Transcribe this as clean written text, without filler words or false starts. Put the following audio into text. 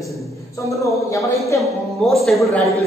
So అందులో ఎవరైతే more stable radical.